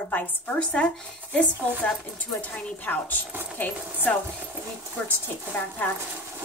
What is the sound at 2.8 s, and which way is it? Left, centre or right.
Speech, left.